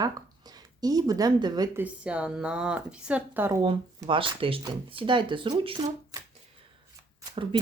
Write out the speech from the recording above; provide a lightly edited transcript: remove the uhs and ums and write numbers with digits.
Так. І будемо дивитися на Wizard Таро ваш тиждень. Сідайте зручно, робіть.